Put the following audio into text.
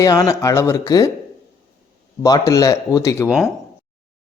தேவையான அளவிற்கு பாட்டிலில் ஊற்றிக்குவோம்.